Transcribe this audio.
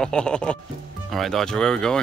All right, Dodger, where are we going?